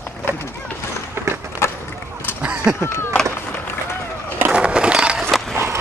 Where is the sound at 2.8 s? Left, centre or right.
Left.